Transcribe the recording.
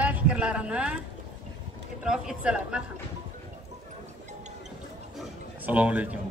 Fikrlarini e'tirof etsalar, marhamat. Assalomu alaykum.